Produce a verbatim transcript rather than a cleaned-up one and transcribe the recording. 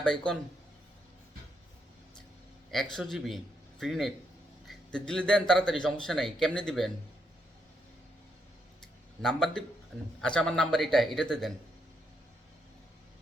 ভাই কোন একশো GB free net তো দিলে দেন তাড়াতাড়ি, সমস্যা নাই। কেমনে দিবেন? নাম্বার দিব? আচ্ছা, আমার নাম্বার এটা, এটাতে দেন।